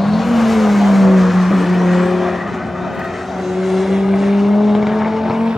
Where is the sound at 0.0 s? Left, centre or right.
Centre.